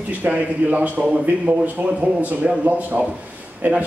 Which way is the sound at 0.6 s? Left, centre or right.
Right.